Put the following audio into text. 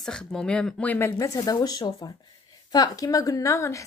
نستخدمو. المهم البنات هذا هو الشوفان. فكما قلنا.